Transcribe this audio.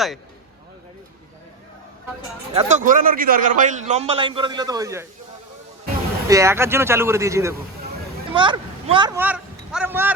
এত ঘোরানোর কি দরকার ভাই, লম্বা লাইন করে দিলে তো হয়ে যায়। এই একার জন্য চালু করে দিয়েছি দেখো। মার মার মার, আরে মার।